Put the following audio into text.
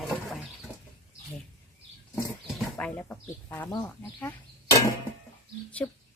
ลงไป นี่ ใส่ลงไปแล้วก็ปิดฝาหม้อนะคะ ชึบ